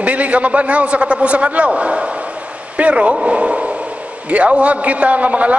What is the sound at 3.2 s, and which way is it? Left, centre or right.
Radio, right.